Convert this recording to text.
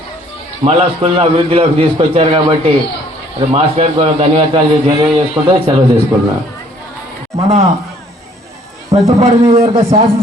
మళ్ళా స్కూల్ని అభివృద్ధిలోకి తీసుకొచ్చారు కాబట్టి మరి మాస్టర్ గారికి కూడా ధన్యవాదాలు తెలియజేసుకుంటూ సెలవు తీసుకుంటున్నాను. మన ప్రత్తిపాడు నియోజకవర్గ శాసన.